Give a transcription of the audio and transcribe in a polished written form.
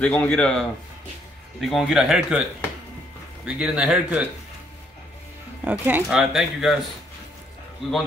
They're gonna get a haircut. They're getting a haircut. Okay. All right, thank you guys. We're gonna